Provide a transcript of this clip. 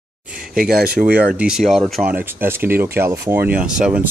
Hey guys, here we are at DC Autotronics, Escondido, California, 7